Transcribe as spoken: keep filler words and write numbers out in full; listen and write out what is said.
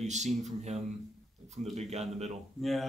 You seen from him, from the big guy in the middle? Yeah.